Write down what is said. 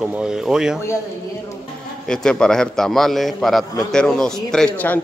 Como de olla. Olla de hierro. Este para hacer tamales, para meter unos 3 chanchos.